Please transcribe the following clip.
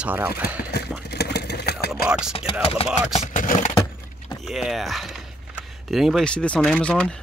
Hot out. Come on. Get out of the box. Get out of the box. Yeah. Did anybody see this on Amazon?